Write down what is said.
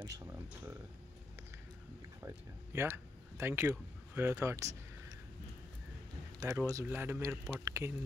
And big fight. Yeah. Yeah, thank you for your thoughts. That was Vladimir Potkin,